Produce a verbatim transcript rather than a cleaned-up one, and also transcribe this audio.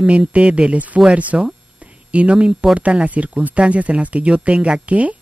Del esfuerzo y no me importan las circunstancias en las que yo tenga que.